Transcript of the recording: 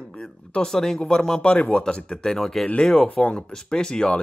Tuossa niin kuin varmaan pari vuotta sitten tein oikein Leo Fong spesiaali.